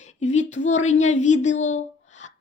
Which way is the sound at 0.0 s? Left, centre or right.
Left.